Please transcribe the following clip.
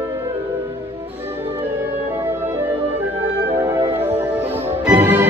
(no speech)